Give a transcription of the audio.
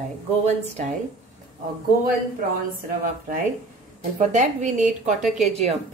Goan style or Goan prawns rava fry, and for that we need quarter kg of